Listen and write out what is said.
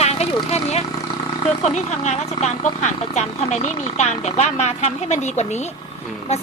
การก็อยู่แค่เนี้ย คือคนที่ทำงานราชการก็ผ่านประจำทำไมไม่มีการแบบว่ามาทำให้มันดีกว่านี้ มา